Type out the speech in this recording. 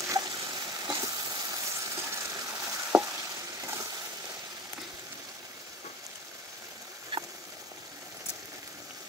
(no speech)